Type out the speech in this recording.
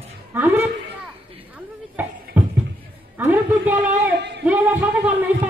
हाम्रो विद्यालय 2007 सालमा।